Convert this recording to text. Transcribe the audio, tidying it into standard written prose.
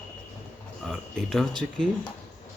আর এটা হচ্ছে কি?